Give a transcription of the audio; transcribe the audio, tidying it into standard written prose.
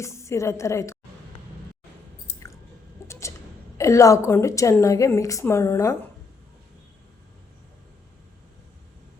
ಇರೋ ಥರ ಎಲ್ಲ ಹಾಕ್ಕೊಂಡು ಚೆನ್ನಾಗಿ ಮಿಕ್ಸ್ ಮಾಡೋಣ.